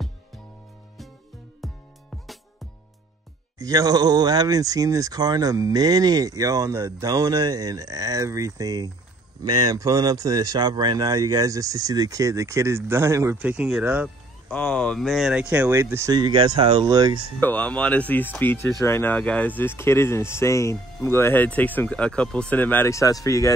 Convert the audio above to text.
Yo, I haven't seen this car in a minute. Yo, on the donut and everything. Man, pulling up to the shop right now, you guys, just to see the kit. The kit is done. We're picking it up. Oh man, I can't wait to show you guys how it looks. Yo, I'm honestly speechless right now, guys. This kit is insane. I'm gonna go ahead and take a couple cinematic shots for you guys.